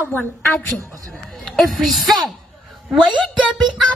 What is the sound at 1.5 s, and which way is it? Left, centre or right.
Speech, centre.